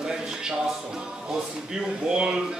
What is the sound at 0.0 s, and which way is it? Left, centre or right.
Speech, centre.